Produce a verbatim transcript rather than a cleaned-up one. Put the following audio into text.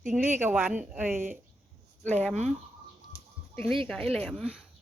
ติงลี่กับหวานเอ้ย แหลม ติงลี่กับไอ้แหลม